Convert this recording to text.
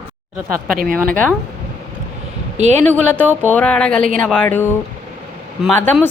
తాత్పర్యం ఏమనగా, ఏనుగులతో పోరాడగలిగిన వాడు, మదము.